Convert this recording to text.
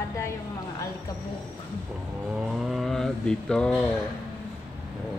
Yung mga alikabok. Oh, dito. Oo.